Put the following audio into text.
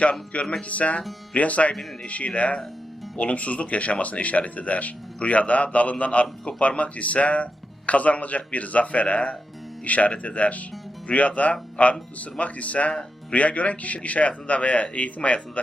Armut görmek ise rüya sahibinin eşiyle olumsuzluk yaşamasını işaret eder. Rüyada dalından armut koparmak ise kazanılacak bir zafere işaret eder. Rüyada armut ısırmak ise rüya gören kişi iş hayatında veya eğitim hayatında